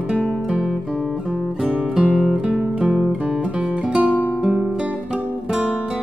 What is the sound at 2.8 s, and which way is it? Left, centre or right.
Guitar, right.